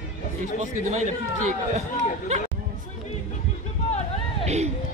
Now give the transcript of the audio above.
Et je pense que demain, il a plus de pied, quoi.